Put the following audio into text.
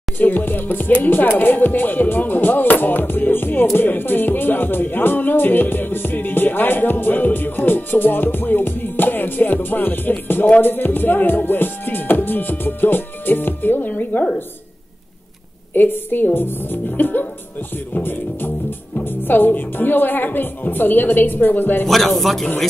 In whatever Yeah, you got away with that shit long ago. You over here playing games, but I don't know, man. I don't know. So all the real P fans gather round and take note. Card is in reverse. NOST, the musical dope. It's still in reverse. It steals. So, you know what happened? So the other day, Spirit was letting me What a know. fucking waste.